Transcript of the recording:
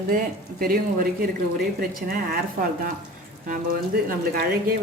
வந்து பெரியவங்க வரைக்கும் இருக்கிற ஒரே பிரச்சனை ஹேர் ஃபால் தான். நம்ம வந்து நம்மளுக்கு அழகே.